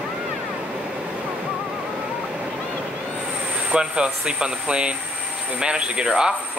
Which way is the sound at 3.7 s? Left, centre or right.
Centre.